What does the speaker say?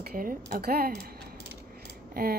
Locate it. Okay. And